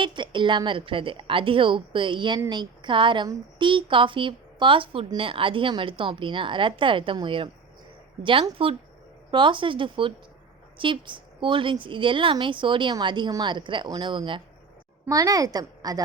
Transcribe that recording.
இல்லாமல் இருக்கிறது. அதிக உப்பு, எண்ணெய், காரம், tea, coffee, fast ஃபுட்னு அதிகம் எடுத்தோம் அப்படின்னா ரத்த அழுத்தம் உயரும். Junk food, processed food, chips, cool drinks இது எல்லாமே சோடியம் அதிகமாக இருக்கிற உணவுங்க. மன அழுத்தம், அதாவது.